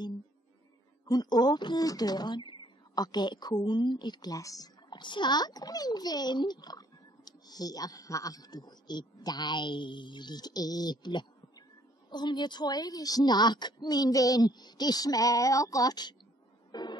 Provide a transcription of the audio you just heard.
Hende. Hun åbnede døren og gav konen et glas. Tak, min ven. Her har du et dejligt æble. Åh, men jeg tror ikke. Snak, min ven. Det smager godt.